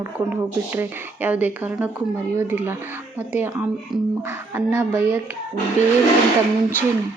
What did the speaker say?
ನೋಡ್ಕೊಂಡು ಹೋಗಿಬಿಟ್ರೆ ಯಾವುದೇ ಕಾರಣಕ್ಕೂ ಮರೆಯೋದಿಲ್ಲ. ಮತ್ತು ಅನ್ನ ಬೇಯೋಕ್ಕಿಂತ ಮುಂಚೆಯೇ.